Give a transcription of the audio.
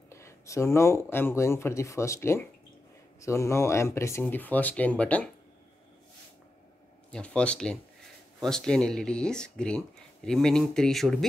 So now I am going for the first lane. So now I am pressing the first lane button. Yeah, first lane LED is green. Remaining three should be